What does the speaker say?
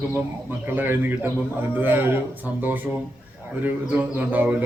മക്കളുടെ കയ്യിൽ നിന്ന് കിട്ടുമ്പം അതിന്റെതായ ഒരു സന്തോഷവും ഒരു ഇതും ഇതുണ്ടാവുമല്ലോ.